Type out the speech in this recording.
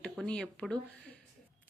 పెట్టుకుని ఎప్పుడు.